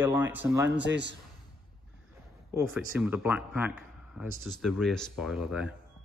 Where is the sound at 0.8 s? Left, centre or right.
Right.